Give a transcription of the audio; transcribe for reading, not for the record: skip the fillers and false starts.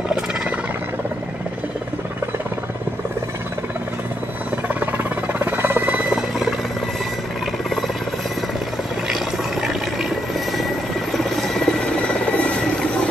(no speech)